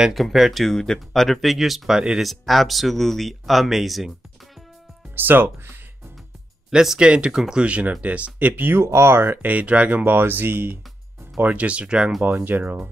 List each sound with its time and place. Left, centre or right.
0.1 s speech: centre
2.2 s speech: centre
5.1 s speech: right
6.7 s speech: centre
10.0 s speech: right
11.4 s speech: right
12.4 s speech: right